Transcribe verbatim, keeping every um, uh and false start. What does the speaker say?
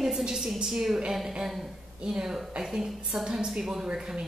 It's interesting too, and, and you know, I think sometimes people who are coming